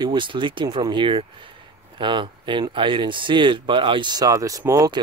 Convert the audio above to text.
It was leaking from here, and I didn't see it, but I saw the smoke.